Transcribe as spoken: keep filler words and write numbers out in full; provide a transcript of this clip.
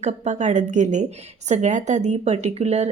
कप्पा काढत गेले. सगळ्यात आधी पर्टिक्युलर.